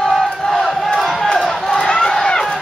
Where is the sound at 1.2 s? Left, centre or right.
Centre.